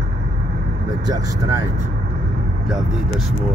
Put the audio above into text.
Me gjak shtrajt, lavdi dëshmorëve.